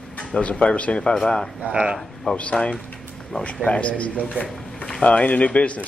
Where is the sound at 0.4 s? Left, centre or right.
Left.